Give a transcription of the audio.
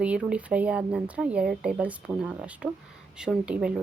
ಈರುಳ್ಳಿ ಫ್ರೈ ಆದ ನಂತರ 2 ಟೇಬಲ್ ಸ್ಪೂನ್ ಆಗೋಷ್ಟು ಶುಂಠಿ ಬೆಳ್ಳುಳ್ಳಿ.